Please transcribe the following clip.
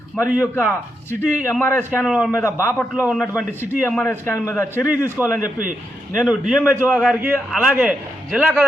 మరి ఈ యొక్క city MRI scan మీద, బాపట్లో ఉన్నటువంటి city MRI scan మీద చర్య తీసుకోవాలని చెప్పి నేను డిఎంహెచ్ఓ గారికి అలాగే జిల్లా